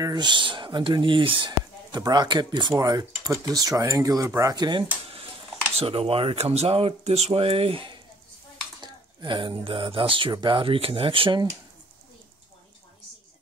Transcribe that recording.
Here's underneath the bracket before I put this triangular bracket in. So the wire comes out this way, and that's your battery connection.